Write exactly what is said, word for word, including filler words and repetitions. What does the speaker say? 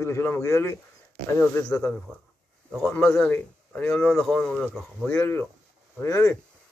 לי שלא מגיע לי, אני רוצה צדקה ממך. נכון? מה זה אני? אני אומר נכון, הוא אומר ככה. מגיע לי? לא. מגיע לי.